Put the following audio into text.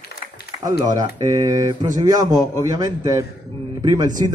Allora, proseguiamo ovviamente, prima il sindaco.